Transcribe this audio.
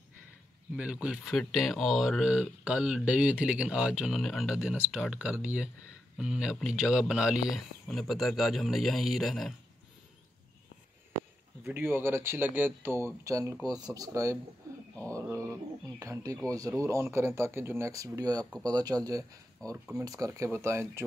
बिल्कुल फिट हैं और कल डरी हुई थी लेकिन आज उन्होंने अंडा देना स्टार्ट कर दिए। उन्होंने अपनी जगह बना ली है, उन्हें पता है कि आज हमने यहीं ही रहना है। वीडियो अगर अच्छी लगे तो चैनल को सब्सक्राइब और घंटी को ज़रूर ऑन करें ताकि जो नेक्स्ट वीडियो है आपको पता चल जाए, और कमेंट्स करके बताएं जो।